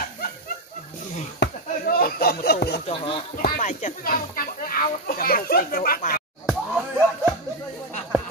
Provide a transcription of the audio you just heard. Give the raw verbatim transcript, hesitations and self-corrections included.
ម៉ូតូចុះបាយចិត្តចាំហូបអីក៏បាយ។